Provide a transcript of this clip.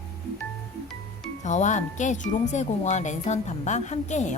저와 함께 주롱새 공원 랜선 탐방 함께해요.